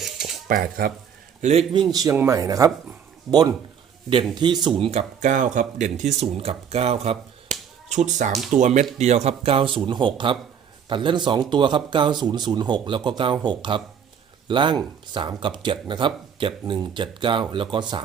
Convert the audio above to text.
8 ครับ เลขวิ่งเชียงใหม่นะครับ บนเด่นที่ 0 กับ 9 ครับ เด่นที่ 0 กับ 9 ครับ ชุด 3 ตัวเม็ดเดียวครับ 906 ครับ ตัดเล่น 2 ตัวครับ 9006 แล้วก็ 96 ครับ ล่าง 3 กับ 7 นะครับ 71 79 แล้วก็